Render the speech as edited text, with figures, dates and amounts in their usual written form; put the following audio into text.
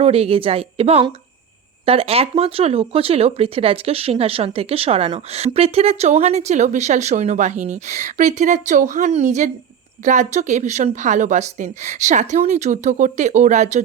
রেগে যায় এবং তার একমাত্র লক্ষ্য ছিল পৃথ্বীরাজকে সিংহাসন থেকে সরানো। পৃথ্বীরাজ চৌহানের ছিল বিশাল সৈন্যবাহিনী। পৃথ্বীরাজ চৌহান নিজের রাজ্যকে ভীষণ ভালোবাসতেন, সাথে উনি যুদ্ধ করতে ও রাজ্য।